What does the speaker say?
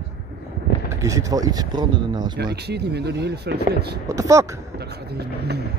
Kijk, je ziet wel iets branden ernaast, maar... Ja, ik zie het niet meer door die hele felle flits. What the fuck? Dat gaat niet.